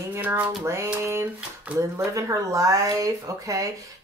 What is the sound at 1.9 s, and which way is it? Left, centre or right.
Speech, right.